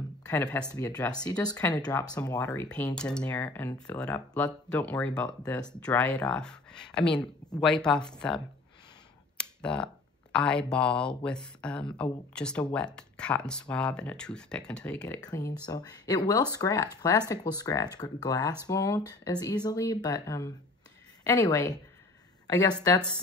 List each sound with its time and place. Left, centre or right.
0.3 s speech: centre
9.4 s a sound: centre
10.3 s a woman's voice: centre